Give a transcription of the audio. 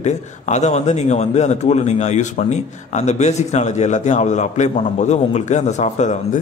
அதை வந்து நீங்கள் வந்து அந்த டூலை நீங்கள் யூஸ் பண்ணி அந்த பேசிக் நாலேஜ் எல்லாத்தையும் அதில் அப்ளை பண்ணும்போது உங்களுக்கு அந்த சாஃப்ட்வேரை வந்து.